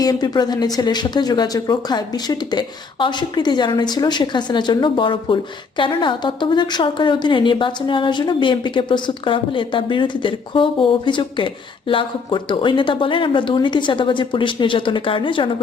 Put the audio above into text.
BNP প্রধানের ছেলের সাথে যোগাযোগ রক্ষায় বিষয়টিতে অস্বীকৃতি জানানো ছিল শেখ হাসিনার জন্য বড় ভুল। কেননা তত্ত্বাবধায়ক সরকারের অধীনে নির্বাচনে আনার জন্য বিএনপিকে প্রস্তুত করা হলে তা বিরোধীদের ক্ষোভ ও অভিযোগকে লাঘব করত। ওই নেতা বলেন, আমরা দুর্নীতি, চাঁদাবাজি, পুলিশ নির্যাতনের কারণে জনগণের